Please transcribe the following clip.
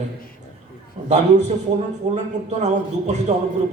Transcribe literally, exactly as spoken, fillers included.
দাবি উঠছে four lane four lane করতে হলে আমার দুপাশে তো অনেকগুলো।